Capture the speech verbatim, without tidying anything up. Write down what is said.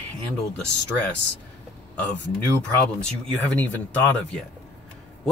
Handle the stress of new problems you, you haven't even thought of yet.